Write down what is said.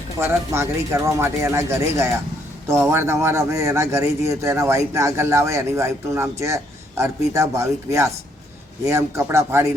પરત માગણી કરવા માટે એના ઘરે ગયા તો અવારનવાર અમે એના ઘરે જઈએ તો એના વાઈફને આગળ લાવે. એની વાઈફનું નામ છે અર્પિતા ભાવિક વ્યાસ. એ એમ કપડાં ફાડીને.